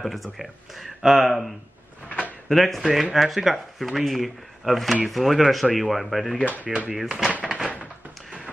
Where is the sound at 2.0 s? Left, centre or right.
Left.